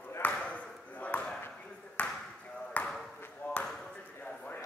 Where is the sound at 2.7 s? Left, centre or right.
Left.